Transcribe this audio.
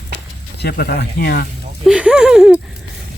เชฟกระทะเฮีย